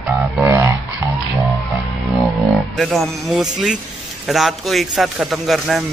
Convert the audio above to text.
तो हम मोस्टली रात को एक साथ ख़त्म करना है।